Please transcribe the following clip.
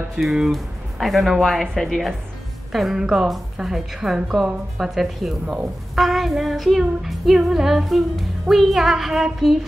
You. I don't know why I said yes. 第五個就係唱歌或者跳舞。I love you, you love me, we are happy.